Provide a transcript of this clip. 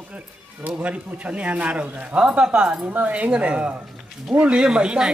रो घरी पूछनी है ना रौरा। हाँ पापा, निमा एंगने बोल ये मैं।